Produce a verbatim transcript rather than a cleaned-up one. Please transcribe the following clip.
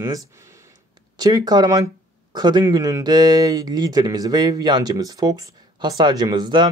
Çevik Kahraman Kadın Günü'nde liderimiz Wave, yancımız Fox, hasarcımız da.